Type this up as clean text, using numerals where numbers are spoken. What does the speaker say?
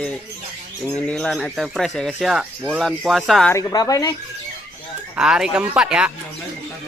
Penginilan Enterprise ya guys ya. Bulan puasa hari keberapa ini? Hari keempat ya.